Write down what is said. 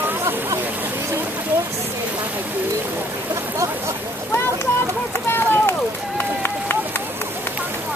Well done, Portobello!